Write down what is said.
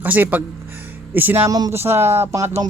Kasi pag isinama mo to sa pangatlong